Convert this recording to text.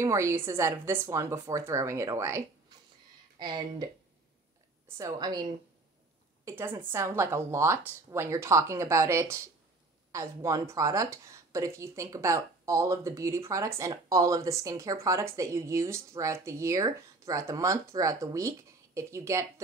More uses out of this one before throwing it away. And so, I mean, it doesn't sound like a lot when you're talking about it as one product, but if you think about all of the beauty products and all of the skincare products that you use throughout the year, throughout the month, throughout the week, if you get